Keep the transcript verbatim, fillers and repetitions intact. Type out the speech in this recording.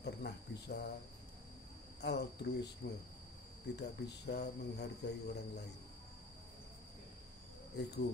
Pernah bisa altruisme, tidak bisa menghargai orang lain. Ego.